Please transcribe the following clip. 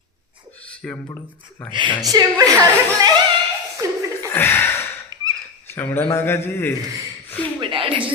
शेंबड नाही काय? शेंबूड अडकलंय. शेंबड्या नागाची. शेंबूड अडकलं.